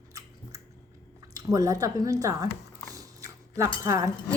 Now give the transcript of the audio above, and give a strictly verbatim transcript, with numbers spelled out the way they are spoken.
หมดแล้วจ้ะพี่เพื่อนจ๋า หลักฐาน